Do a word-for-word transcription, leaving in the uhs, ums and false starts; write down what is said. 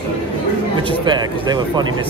Which is fair, because they were funny.